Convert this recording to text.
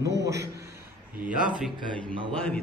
Нож, и Африка, и Малави.